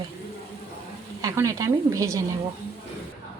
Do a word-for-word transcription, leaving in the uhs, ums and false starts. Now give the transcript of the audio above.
এখন এটা আমি ভেজে নেব।